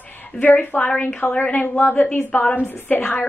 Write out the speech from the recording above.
Very flattering color, and I love that these bottoms sit higher.